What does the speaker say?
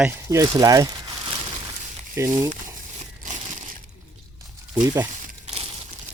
ย่อยสลาย เป็น ปุ๋ยไป